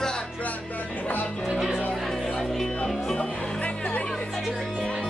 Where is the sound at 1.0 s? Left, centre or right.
Left.